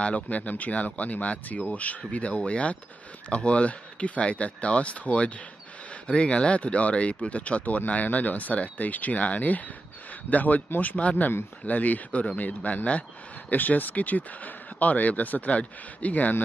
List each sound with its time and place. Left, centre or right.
0.0 s speech: left